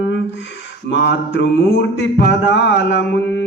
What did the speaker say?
మాతృమూర్తి పదాల ముందు.